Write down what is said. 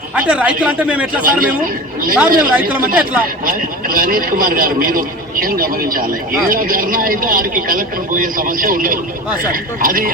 అంటే రైతులు అంటే మేము ఎట్లా సార్? మేము రైతులం అంటే ఎట్లా? రణీత్ కుమార్ గారు, మీరు విషయం గమనించాలి. ఏడ ధర్నా అయితే ఆడికి కలెక్టర్ పోయే సమస్య ఉండదు. సార్. అది.